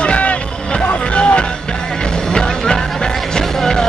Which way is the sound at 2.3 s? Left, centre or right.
Left.